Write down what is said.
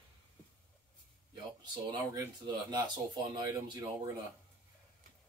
Yep, so now we're getting to the not so fun items. You know, we're gonna